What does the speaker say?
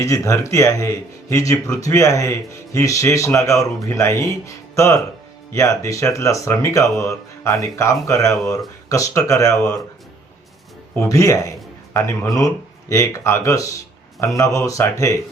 ही जी धरती आहे, ही जी पृथ्वी आहे, ही शेषनागावर उभी नाही, तर या देशातल्या श्रमिकावर आणि कामकऱ्यावर, कष्टकऱ्यावर उभी आहे. आणि म्हणून 1 ऑगस्ट अण्णाभाऊ साठे.